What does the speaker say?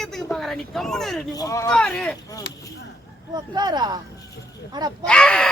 பாக்குற நீ கம்முனு இரு, நீ உட்காரு. உட்காரா? அட.